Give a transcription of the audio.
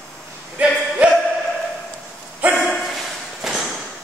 Cadet, left.